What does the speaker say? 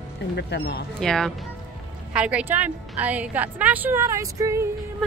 And rip them off. Yeah. Had a great time. I got some astronaut ice cream.